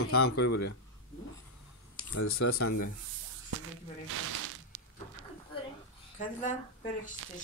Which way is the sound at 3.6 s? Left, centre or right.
Right.